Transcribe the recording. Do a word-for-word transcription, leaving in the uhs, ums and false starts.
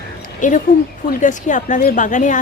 এরকম ফুল গাছ কি আপনাদের বাগানে?